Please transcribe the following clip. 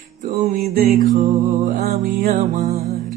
তুমি দেখো আমি আমার।